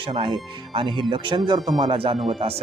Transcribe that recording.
आहे आणि हे लक्षण जर तुम्हाला जाणवत असेल.